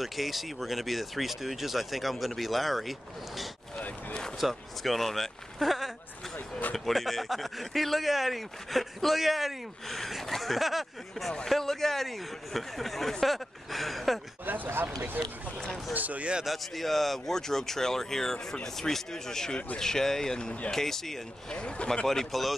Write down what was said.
Casey. We're going to be the Three Stooges. I think I'm going to be Larry. What's up? What's going on, Matt? What do you need? Hey, look at him. Look at him. Look at him. So yeah, that's the wardrobe trailer here for the Three Stooges shoot with Shay and Casey and my buddy Pelosi.